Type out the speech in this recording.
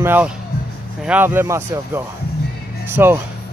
Out, and I've let myself go. So.